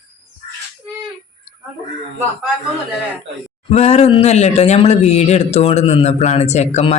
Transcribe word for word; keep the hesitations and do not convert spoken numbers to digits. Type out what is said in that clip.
വേറെ ഒന്നുമല്ല കേട്ടോ, നമ്മൾ വീഡിയോ എടുത്തുകൊണ്ട് നിന്നപ്പോഴാണ് ചെക്കന്മാർ.